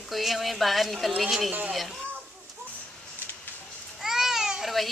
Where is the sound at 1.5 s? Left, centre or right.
Right.